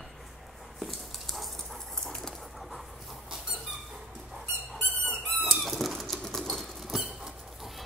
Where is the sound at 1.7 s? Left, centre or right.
Centre.